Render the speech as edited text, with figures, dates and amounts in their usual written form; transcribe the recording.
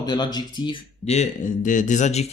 De l'adjectif, des adjectifs.